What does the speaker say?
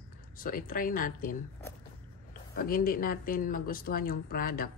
So, itry natin. Pag hindi natin magustuhan yung product,